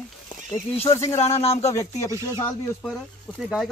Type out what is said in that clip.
एक ईश्वर सिंह राणा नाम का व्यक्ति है, पिछले साल भी उस पर उसने गाय।